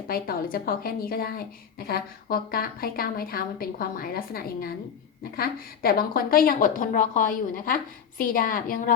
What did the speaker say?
ไปต่อหรือจะพอแค่นี้ก็ได้นะคะว่าไพ่เก้าไม้เท้ามันเป็นความหมายลักษณะอย่างนั้นนะคะ แต่บางคนก็ยังอดทนรอคอยอยู่นะคะสี่ดาบยังรอ